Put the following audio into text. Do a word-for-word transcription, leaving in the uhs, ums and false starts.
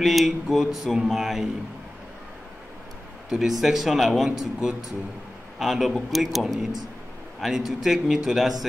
Go to my to the section I want to go to and double click on it, and it will take me to that section.